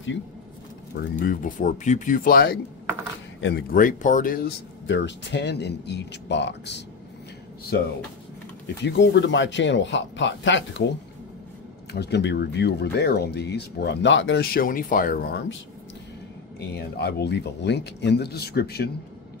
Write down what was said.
You remove before pew pew flag. And the great part is there's 10 in each box. So if you go over to my channel, Hotpot Tactical, there's going to be a review over there on these where I'm not going to show any firearms. And I will leave a link in the description.